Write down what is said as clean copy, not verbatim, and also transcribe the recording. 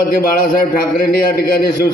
बाळासाहेब ठाकरेंनी या ठिकाणी.